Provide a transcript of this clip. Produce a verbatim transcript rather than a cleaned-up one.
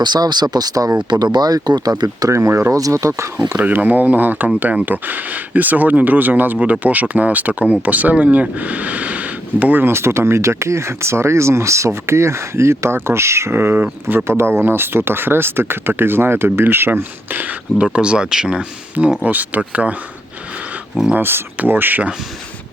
Підписався, поставив вподобайку та підтримує розвиток україномовного контенту. І сьогодні, друзі, у нас буде пошук на ось такому поселенні. Були в нас тут мідяки, царизм, совки, і також е, випадав у нас тут хрестик, такий, знаєте, більше до козаччини. Ну, ось така у нас площа.